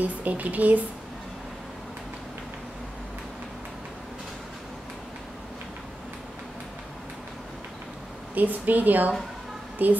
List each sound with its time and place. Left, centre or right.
0.0 s speech: right
8.4 s speech: right